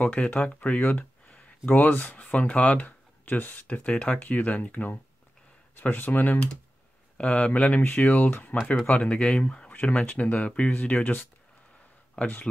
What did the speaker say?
4k attack, pretty good. Gorz, fun card. Just if they attack you, then you can all special summon him. Millennium Shield, my favorite card in the game. We should have mentioned in the previous video. I just